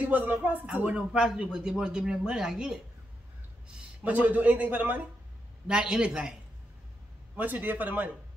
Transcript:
You wasn't no prostitute. I wasn't no prostitute, but they want to give me the money, I get it. But you would do anything for the money? Not anything. What you did for the money?